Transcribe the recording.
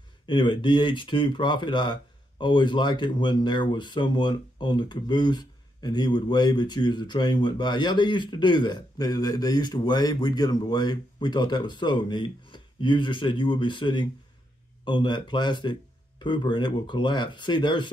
Anyway, DH2 Prophet, I always liked it when there was someone on the caboose and he would wave at you as the train went by. Yeah, they used to do that. They used to wave. We'd get them to wave. We thought that was so neat. User said, you will be sitting on that plastic pooper and it will collapse. See, there's